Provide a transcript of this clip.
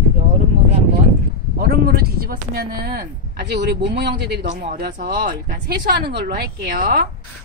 얼음물을 한번, 얼음물을 뒤집었으면은 아직 우리 모모 형제들이 너무 어려서 일단 세수하는 걸로 할게요.